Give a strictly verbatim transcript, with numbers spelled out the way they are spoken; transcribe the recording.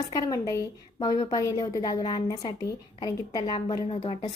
नमस्कार मंडळी, mummy papa गेले होते दादूला आणण्यासाठी, कारण की त्याला बरं नव्हतं वाटत.